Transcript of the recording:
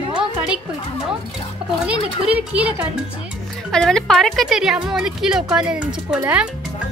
கடைக்கு போயிட்டு இருந்தோம். அப்போ வந்து இந்த குருவி கீழே கிடந்துச்சு. அது வந்து பறக்க தெரியாமல் வந்து கீழே உட்காந்து இருந்துச்சு போல்.